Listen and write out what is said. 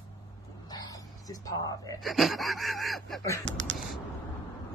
This is part of it.